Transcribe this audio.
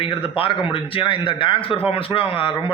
அப்படிங்கிறது பார்க்க முடிஞ்சுச்சு. ஏன்னா இந்த டான்ஸ் பெர்ஃபார்மன்ஸ் கூட அவங்க ரொம்ப